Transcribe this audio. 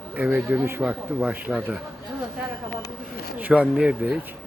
Eve dönüş vakti başladı. Şu an neredeyiz?